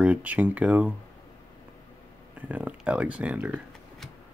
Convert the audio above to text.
Gritchenko, and Alexander.